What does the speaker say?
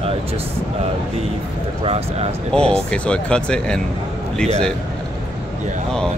Just leave the grass as it is. Oh, okay. So it cuts it and leaves it. Yeah. Oh.